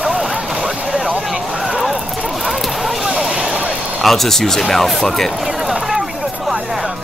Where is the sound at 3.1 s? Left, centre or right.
Right.